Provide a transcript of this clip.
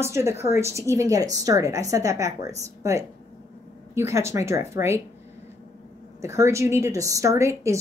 Muster the courage to even get it started. I said that backwards, but you catch my drift, right? The courage you needed to start it is